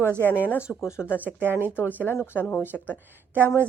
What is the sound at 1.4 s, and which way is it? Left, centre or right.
Speech, right.